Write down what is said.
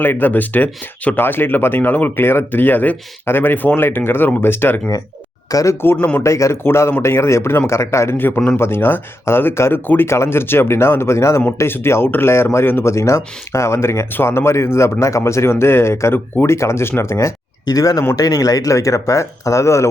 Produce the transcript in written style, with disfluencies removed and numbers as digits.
Light தான் best. So torch லைட்டில் பார்த்தீங்கன்னாலும் உங்களுக்கு கிளியராக தெரியாது. அதே மாதிரி ஃபோன் லைட்டுங்கிறது ரொம்ப பெஸ்ட்டாக இருக்குங்க. கரு கூடின முட்டை, கரு கூடாத முட்டைங்கிறது எப்படி நம்ம கரெக்டாக ஐடென்டிஃபை பண்ணணும்னு பார்த்தீங்கன்னா, அதாவது கரு கூடி கலைஞ்சிருச்சு அப்படின்னா வந்து பார்த்தீங்கன்னா அந்த முட்டை சுற்றி அவுட்டர் லேயர் மாதிரி வந்து பார்த்தீங்கன்னா வந்துருங்க. ஸோ அந்த மாதிரி இருந்தது அப்படின்னா கம்பல்சரி வந்து கரு கூடி கலைஞ்சிருச்சுன்னு அர்த்தங்க. இதுவே அந்த முட்டையை நீங்கள் லைட்டில் வைக்கிறப்ப, அதாவது அதில்